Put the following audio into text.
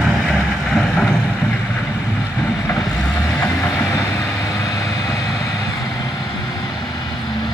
(no speech)